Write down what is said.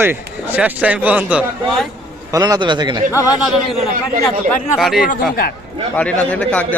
ওই শেষ টাইম পর্যন্ত হলো না তো বেচা কিনা? না ভাই, না, না, পাটি না তো, পাটি না। পাটি না থাকলে কাক।